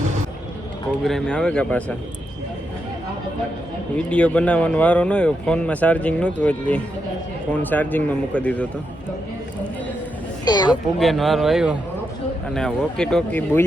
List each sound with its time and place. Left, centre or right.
0.9 s speech: centre
3.9 s speech: centre
10.4 s speech: centre
11.0 s speech: centre